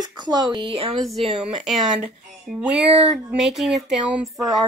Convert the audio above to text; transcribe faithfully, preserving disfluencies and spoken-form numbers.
Chloe on a Zoom, and we're making a film for our